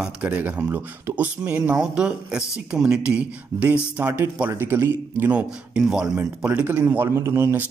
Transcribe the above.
बात करें अगर हम लोग, तो उसमें now the SC community they started politically involvement, political involvement उन्होंने।